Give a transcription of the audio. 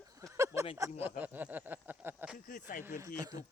บ่แม่นกินหัวครับ คือใส่พื้นที่ทุก